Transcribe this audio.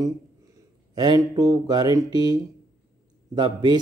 And to guarantee the basic.